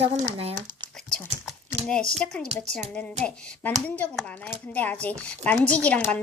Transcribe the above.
적은 많아요. 그쵸. 근데 시작한 지 며칠 안 됐는데 만든 적은 많아요. 근데 아직 만지기랑.